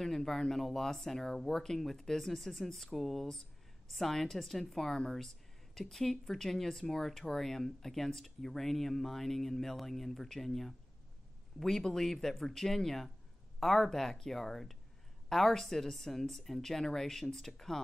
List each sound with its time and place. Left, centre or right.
0.0 s speech: centre
4.8 s speech: centre
5.8 s speech: centre